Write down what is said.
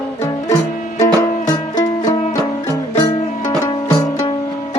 (no speech)